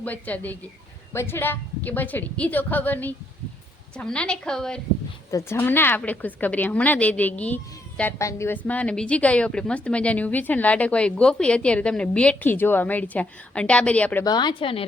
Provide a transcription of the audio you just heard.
બચ્ચા દેગી, બછડા કે બછડી એ તો ખબર નહીં, જમનાને ખબર. તો જમના આપણે ખુશખબરી હમણાં દઈ દેગી 4-5 દિવસમાં. અને બીજી ગાયો આપણે મસ્ત મજાની ઊભી છે ને લાડકવાઈ ગોપી અત્યારે તમને બેઠી જોવા મળી છે. અને ટાબેરી આપણે બા છે અને.